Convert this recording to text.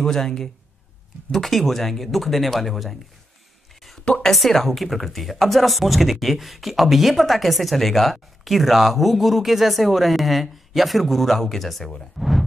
हो जाएंगे, दुखी हो जाएंगे, दुख देने वाले हो जाएंगे। तो ऐसे राहु की प्रकृति है। अब जरा सोच के देखिए कि अब यह पता कैसे चलेगा कि राहु गुरु के जैसे हो रहे हैं या फिर गुरु राहु के जैसे हो रहे हैं।